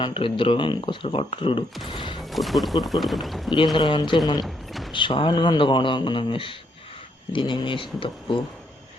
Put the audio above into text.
అంటారు ఇద్దరు. ఇంకోసారి కొట్టరు చూడు. కొట్టు కొట్టు కొట్టు కొట్టు కొట్టు. వీడేంద్ర అంటే నన్ను షార్ట్ గన్ కొడదాం అనుకున్నాను గైస్. దీన్ని ఏం చేసింది తప్పు.